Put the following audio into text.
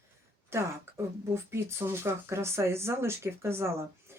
Так, бо в підсумках "Краса із залишків" казала.